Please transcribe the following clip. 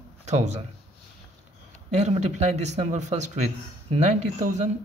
Thousand. Here multiply this number first with 90,000.